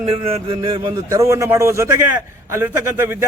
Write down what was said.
ಒಂದು ತೆರವನ್ನು ಮಾಡುವ ಜೊತೆಗೆ ಅಲ್ಲಿರ್ತಕ್ಕಂಥ ವಿದ್ಯಾರ್ಥಿ.